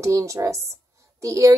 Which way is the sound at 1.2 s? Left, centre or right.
Right.